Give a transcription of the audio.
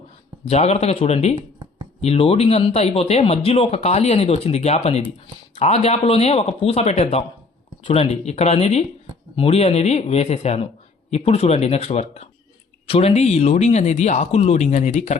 జాగ్రత్తగా చూడండి. ఈ లోడింగ్ అంతా అయిపోతే మధ్యలో ఒక ఖాళీ అనేది వచ్చింది, గ్యాప్ అనేది. ఆ గ్యాప్లోనే ఒక పూస పెట్టేద్దాం. చూడండి, ఇక్కడ అనేది ముడి అనేది వేసేసాను. ఇప్పుడు చూడండి నెక్స్ట్ వర్క్. చూడండి, ఈ లోడింగ్ అనేది ఆకుల లోడింగ్ అనేది.